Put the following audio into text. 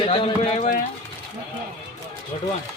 Rajubhai આવ્યા. Wadhwan.